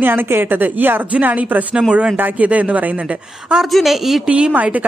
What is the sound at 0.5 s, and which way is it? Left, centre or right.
Speech, right.